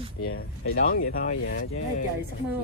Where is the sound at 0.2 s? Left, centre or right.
Left.